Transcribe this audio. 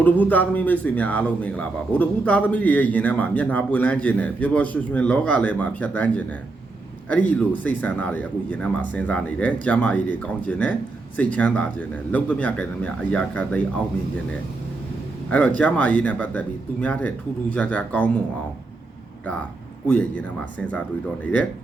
ဗုဒ္ဓဘူးသားသမီးမိတ်ဆွေများအားလုံးမင်္ဂလာပါ။ဗုဒ္ဓဘူးသားသမီးတွေရဲ့ရင်ထဲမှာမျက်နှာပွင့်လန်းခြင်းနဲ့ပျော်ပျော်ရွှင်ရွှင်လောကလည်းမှာဖြတ်သန်းခြင်းနဲ့အဲ့ဒီလိုစိတ်ဆန္ဒတွေအခုရင်ထဲမှာစဉ်းစားနေတယ်။ကျန်းမာရေးတွေကောင်းခြင်းနဲ့စိတ်ချမ်းသာခြင်းနဲ့လုပ်သမျှကိုင်သမျှအရာခပ်သိမ်းအောင်မြင်ခြင်းနဲ့အဲ့တော့ကျန်းမာရေးနဲ့ပတ်သက်ပြီးသူများထက်ထူးထူးခြားခြားကောင်းမွန်အောင်ဒါကိုယ့်ရဲ့ရင်ထဲမှာစဉ်းစားတွေးတောနေတယ်။